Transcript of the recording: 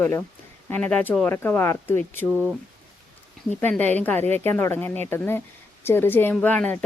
അങ്ങനെ ഇതാ ചോറൊക്കെ വാർത്ത് വെച്ചു. ഇനിയിപ്പോൾ എന്തായാലും കറി വെക്കാൻ തുടങ്ങുന്നെ കേട്ടോ. ചെറു ചേമ്പാണ് കേട്ടോ.